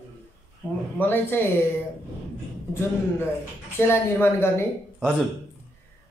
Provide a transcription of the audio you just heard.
मलाई चाहिँ जुन चेला निर्माण गर्ने। हजुर।